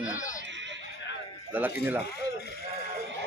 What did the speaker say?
Lalaki nila.